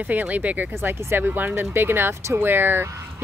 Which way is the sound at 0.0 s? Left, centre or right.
Centre.